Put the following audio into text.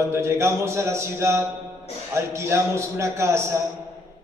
Cuando llegamos a la ciudad, alquilamos una casa.